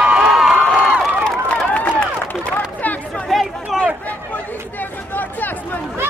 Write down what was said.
Our tax money. Paid for. Paid for these stairs with our tax money.